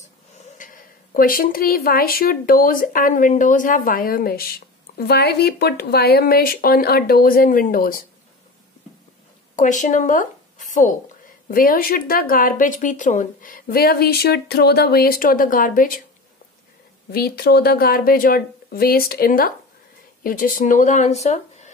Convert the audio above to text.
Question 3. Why should doors and windows have wire mesh? Why we put wire mesh on our doors and windows? Question number 4. Where should the garbage be thrown? Where we should throw the waste or the garbage? We throw the garbage or waste in the, you just know the answer.